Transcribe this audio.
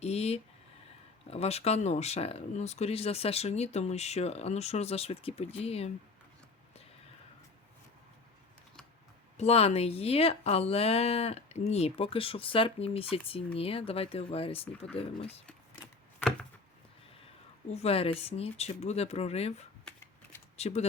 І важка ноша. Ну, скоріш за все, що ні, тому що, а ну що за швидкі події? Плани є, але ні, поки що в серпні місяці ні. Давайте у вересні подивимось. У вересні чи буде прорив, чи буде